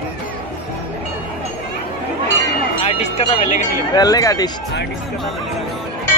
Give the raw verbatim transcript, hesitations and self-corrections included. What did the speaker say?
Artist এটা বেলেগ আছিলে। বেলেগ আৰ্টিষ্ট। আৰ্টিষ্ট এটা বেলেগ।